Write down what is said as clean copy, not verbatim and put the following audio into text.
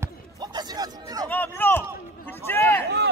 없다, 시간 죽지라. 밀어! 그렇지!